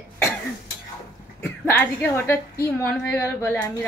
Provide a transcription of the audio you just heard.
আজকে হঠাৎ কি মন হয়ে গেল বলে আমি।